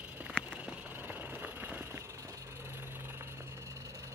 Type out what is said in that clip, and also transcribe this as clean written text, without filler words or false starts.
(no speech)